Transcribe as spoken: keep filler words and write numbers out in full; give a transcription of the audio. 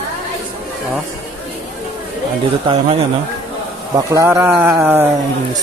Oh. Andito tayo ngayon, no? Baclaran.